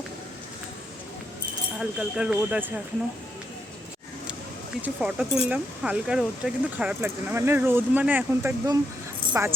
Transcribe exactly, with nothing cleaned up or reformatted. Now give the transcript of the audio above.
হালকা হালকা রোদ আছে এখনও। কিছু ফটো তুললাম, হালকা রোদটা কিন্তু খারাপ লাগছে না। মানে রোদ মানে এখন তো একদম পাঁচ।